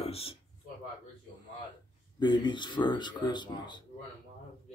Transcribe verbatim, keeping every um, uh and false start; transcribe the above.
Baby's first Christmas.